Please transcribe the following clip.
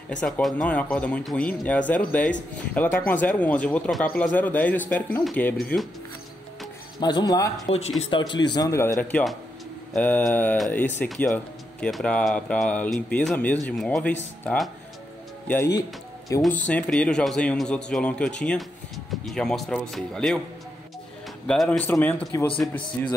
Essa corda não é uma corda muito ruim, é a 010. Ela tá com a 011, eu vou trocar pela 010, eu espero que não quebre, viu? Mas vamos lá, vou estar utilizando, galera, aqui, ó, esse aqui, ó, que é pra limpeza mesmo de móveis, tá? E aí eu uso sempre ele, eu já usei um nos outros violão que eu tinha e já mostro pra vocês, valeu? Galera, um instrumento que você precisa.